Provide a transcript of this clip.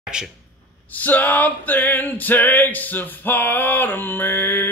Action. Something takes a part of me.